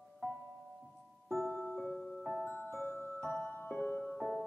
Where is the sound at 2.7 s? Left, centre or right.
Left.